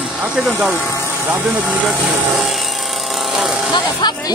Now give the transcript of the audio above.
აქედან დავიწყოთ. რამდენად მიგაჩნიათ, რომ სწორად. მაგრამ ფაქტი.